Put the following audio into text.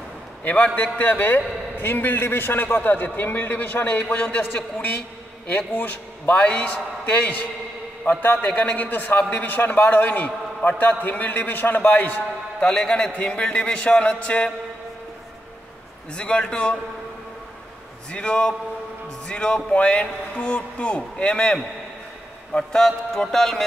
এবার দেখতে হবে থিম্বিল ডিভিশনে কত আছে। থিম্বিল ডিভিশনে এই পর্যন্ত এসছে 20, 21, 22, 23, অর্থাৎ এখানে কিন্তু সাব ডিভিশন বার হয়নি, অর্থাৎ থিম্বিল ডিভিশন 22। তাহলে এখানে থিম্বিল ডিভিশন হচ্ছে is equal to 0.22 mm, অর্থাৎ টোটাল।